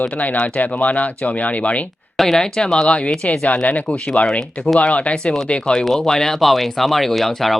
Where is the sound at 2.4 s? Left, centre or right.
Centre.